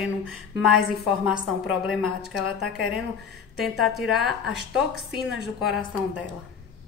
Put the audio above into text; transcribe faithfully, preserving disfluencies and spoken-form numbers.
Mais informação problemática, ela tá querendo tentar tirar as toxinas do coração dela.